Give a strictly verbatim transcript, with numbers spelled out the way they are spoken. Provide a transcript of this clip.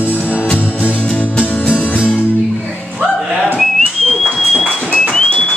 Yeah.